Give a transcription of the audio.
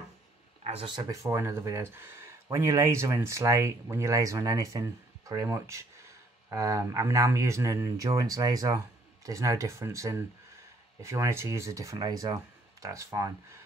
As I said before in other videos, when you're lasering slate, when you're lasering anything, pretty much, I mean, I'm using an Ndurance laser. There's no difference in, if you wanted to use a different laser, that's fine.